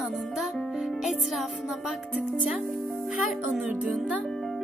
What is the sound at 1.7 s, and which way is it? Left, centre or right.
Music, centre.